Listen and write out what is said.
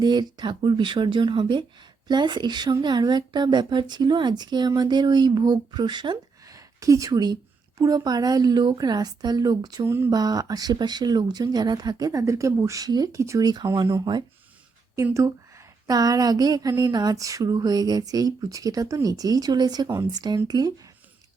ঠাকুর বিসর্জন হবে। প্লাস এর সঙ্গে আরও একটা ব্যাপার ছিল, আজকে আমাদের ওই ভোগ প্রসাদ খিচুড়ি, পুরো পাড়ার লোক, রাস্তার লোকজন বা আশেপাশের লোকজন যারা থাকে তাদেরকে বসিয়ে খিচুড়ি খাওয়ানো হয়। কিন্তু তার আগে এখানে নাচ শুরু হয়ে গেছে। এই পুচকেটা তো নেচেই চলেছে কনস্ট্যান্টলি।